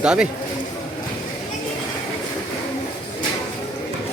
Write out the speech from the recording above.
Dami.